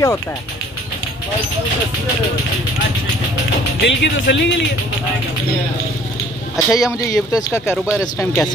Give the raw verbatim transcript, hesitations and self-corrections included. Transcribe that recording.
क्या होता है? दिल की तसल्ली के लिए। अच्छा, ये मुझे ये बताओ, इसका कारोबार इस टाइम कैसा?